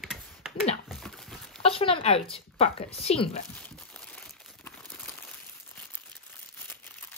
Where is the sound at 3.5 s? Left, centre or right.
Centre.